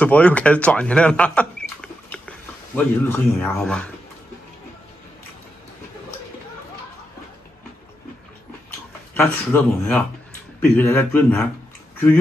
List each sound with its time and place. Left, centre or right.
0.0 s speech: centre
9.1 s speech: centre